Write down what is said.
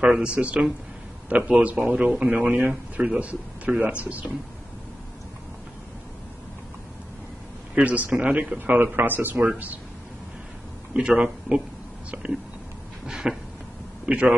Part of the system that blows volatile ammonia through that system. Here's a schematic of how the process works. We draw